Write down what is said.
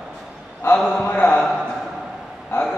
अब हमारा आगे।